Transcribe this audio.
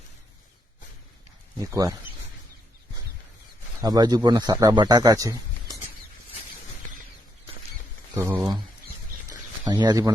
એકવાર. આ બાજુ પણ સારા બટાકા છે, તો અહીંયાથી પણ.